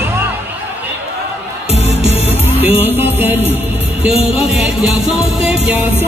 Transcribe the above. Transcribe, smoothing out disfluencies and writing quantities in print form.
Chưa có kênh, chưa có kênh, giờ số tiếp, giờ số.